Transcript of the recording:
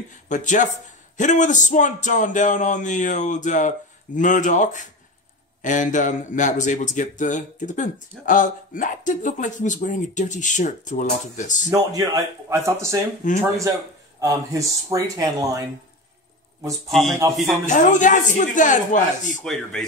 But Jeff hit him with a swanton down on the old Murdoch. And Matt was able to get the pin. Matt did look like he was wearing a dirty shirt through a lot of this. No, you know, I thought the same. Turns out his spray tan line was popping up from his... Oh, that's what that was! The equator, basically.